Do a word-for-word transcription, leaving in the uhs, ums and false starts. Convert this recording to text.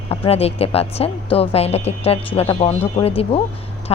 আপনারা দেখতে পাচ্ছেন। তো ভ্যানিলা কেকটার চুলাটা বন্ধ করে দিব।